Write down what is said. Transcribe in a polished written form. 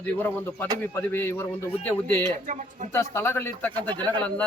ಇವರ ಒಂದು ಪದವಿ ಪದವಿ, ಇವರ ಒಂದು ಹುದ್ದೆ ಹುದ್ದೆ, ಇಂಥ ಸ್ಥಳಗಳಿರ್ತಕ್ಕಂಥ ಜನಗಳನ್ನ.